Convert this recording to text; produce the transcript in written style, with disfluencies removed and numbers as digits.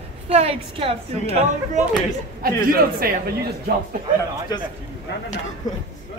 Thanks, Captain Cobra. And you don't say it, but you just jump. Just no.